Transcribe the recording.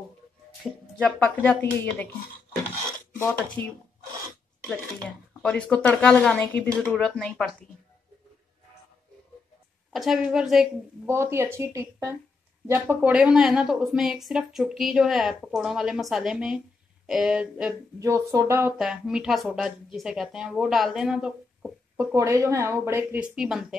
फिर जब पक जाती है, ये देखें बहुत अच्छी लगती है और इसको तड़का लगाने की भी ज़रूरत नहीं पड़ती। अच्छा व्यूअर्स, एक बहुत ही अच्छी टिप है, जब पकौड़े बनाए ना तो उसमें एक सिर्फ चुटकी जो है पकौड़ों वाले मसाले में जो सोडा होता है, मीठा सोडा जिसे कहते हैं, वो डाल देना तो पकौड़े जो हैं वो बड़े क्रिस्पी बनते हैं।